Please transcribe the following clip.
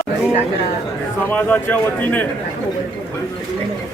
हिंदू समाजाच्या वतीने.